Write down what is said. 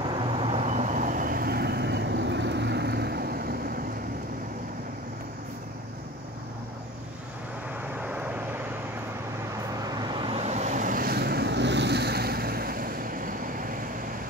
(no speech)